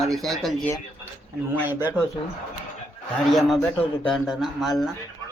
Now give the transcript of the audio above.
મારી સાયકલ છે અને હું અહીંયા બેઠો છું, ઢાળિયામાં બેઠો છું ઢાંડાના માલના.